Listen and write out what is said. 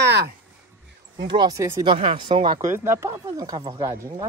Um processo aí de uma ração, alguma coisa, dá pra fazer um cavalgadinho, dá.